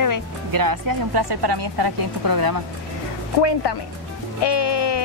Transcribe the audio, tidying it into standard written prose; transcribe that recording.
Gracias, es un placer para mí estar aquí en tu programa. Cuéntame,